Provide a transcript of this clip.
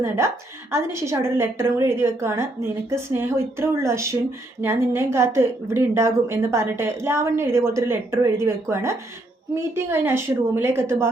അതിനുശേഷം അവിടെ ഒരു ലെറ്ററും കൂടി എഴുതി വെക്കുകയാണ്. നിനക്ക് സ്നേഹം ഇത്രേ ഉള്ളൂ അശ്വിൻ, ഞാൻ നിന്നെയും കാത്ത് ഇവിടെ ഉണ്ടാകും എന്ന് പറഞ്ഞിട്ട് ലാവണ്യ എഴുതിയ പോലത്തെ ഒരു ലെറ്ററും എഴുതി വെക്കുകയാണ്. മീറ്റിംഗ് കഴിഞ്ഞ് അശ്വിൻ റൂമിലേക്ക് എത്തുമ്പോൾ.